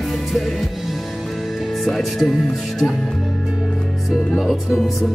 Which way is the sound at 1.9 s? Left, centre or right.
Centre.